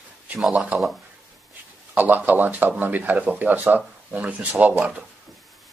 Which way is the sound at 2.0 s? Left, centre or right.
Right.